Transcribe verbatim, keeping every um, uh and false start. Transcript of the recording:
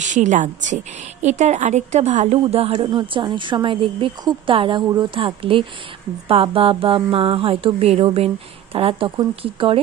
লাগছে। এটার আরেকটা ভালো উদাহরণ হচ্ছে, অনেক সময় দেখবে খুব তাড়াহুড়ো থাকলে বাবা বা মা হয়তো বেরোবেন, তারা তখন কি করে?